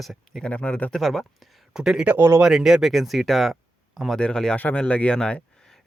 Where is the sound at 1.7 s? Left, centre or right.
Centre.